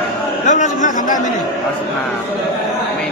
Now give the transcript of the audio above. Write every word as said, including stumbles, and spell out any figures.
แล้วร้อยสิบห้าทำได้ไหมเนี่ย ร้อยสิบห้า ไม่